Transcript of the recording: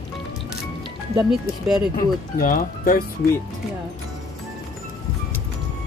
The meat is very good. Yeah, very sweet. Yeah.